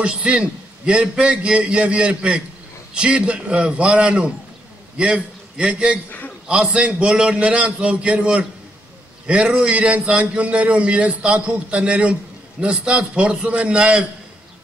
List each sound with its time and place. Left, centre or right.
0.0 s a man's voice: centre